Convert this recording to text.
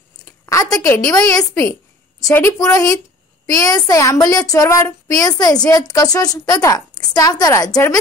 આ તકે DYSP JD Purohit, PSI Ambaliya Chorwad, PSI જે કછોચ તથા સ્ટાફ દ્વારા.